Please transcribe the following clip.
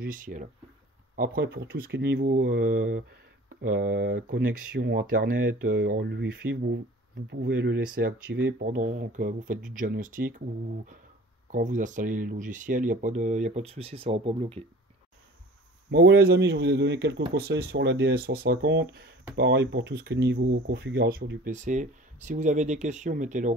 Logiciel. Après, pour tout ce qui est niveau connexion internet en Wi-Fi, vous pouvez le laisser activer pendant que vous faites du diagnostic ou quand vous installez les logiciels, il n'y a pas de souci, ça ne va pas bloquer. Bon voilà les amis, je vous ai donné quelques conseils sur la DS150. Pareil pour tout ce qui est niveau configuration du PC. Si vous avez des questions, mettez-les en